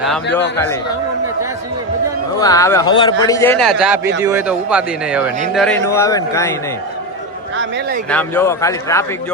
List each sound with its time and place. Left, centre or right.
0.3 s speech: centre
2.4 s speech: centre
7.5 s a sound: right
8.1 s speech: centre